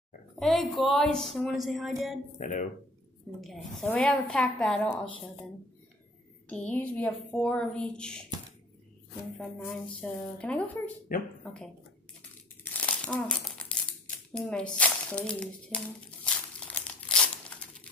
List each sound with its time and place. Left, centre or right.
0.4 s speech: centre
2.3 s speech: left
3.3 s speech: centre
6.5 s speech: centre
9.4 s speech: centre
11.1 s speech: left
12.8 s crumpling: centre